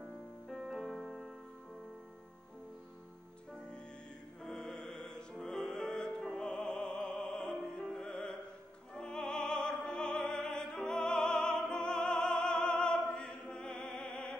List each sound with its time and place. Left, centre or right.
0.5 s music: centre
4.5 s music: centre
8.9 s opera: centre